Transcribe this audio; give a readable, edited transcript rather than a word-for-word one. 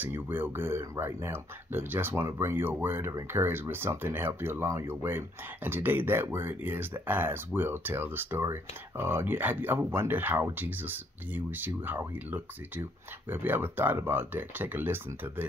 You real good right now. Look, just want to bring you a word of encouragement, something to help you along your way. And today that word is the eyes will tell the story. Have you ever wondered how Jesus views you, how he looks at you? Well, if you ever thought about that, take a listen to this.